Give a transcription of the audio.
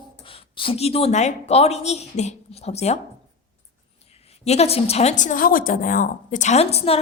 부기도 날 꺼리니. 네, 봐보세요. 얘가 지금 자연 친화하고 있잖아요. 근데 자연 친화를